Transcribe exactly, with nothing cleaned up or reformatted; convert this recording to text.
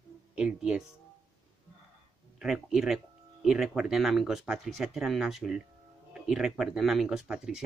El diez. Y, rec y recuerden amigos, Patricia Terán nació el, y recuerden amigos, Patricia.